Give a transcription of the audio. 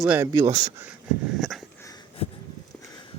Білос.